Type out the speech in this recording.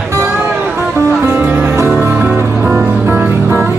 (no speech)